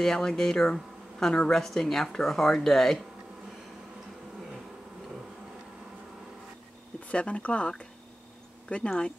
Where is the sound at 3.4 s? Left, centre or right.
Centre.